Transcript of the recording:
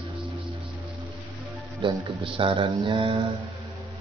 Dan kebesarannya.